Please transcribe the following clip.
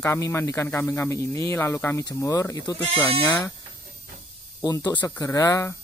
Kami mandikan kambing-kambing ini lalu kami jemur, itu tujuannya untuk segera